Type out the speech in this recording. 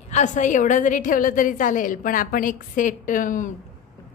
असं एवढं जरी ठेवलं तरी चालेल, पण आपण एक सेट.